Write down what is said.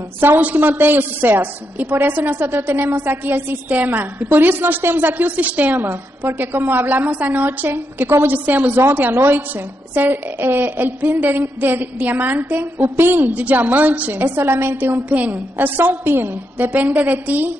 São os que mantêm o sucesso. Y por eso nosotros tenemos aquí el sistema. E por isso nós temos aqui o sistema. Porque como hablamos anoche, Porque, como dissemos ontem à noite, el pin de diamante o pin de diamante es solamente un pin. É só um pin. Depende de ti.